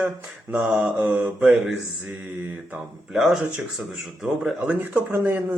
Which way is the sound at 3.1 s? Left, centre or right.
Centre.